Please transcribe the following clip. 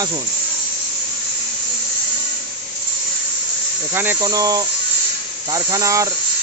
আসুন, এখানে কোনো কারখানার।